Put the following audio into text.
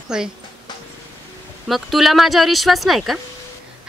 होय. मग तुला माझ्यावर विश्वास नाही का?